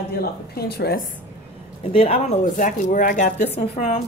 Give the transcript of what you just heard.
Idea off of Pinterest. And then I don't know exactly where I got this one from.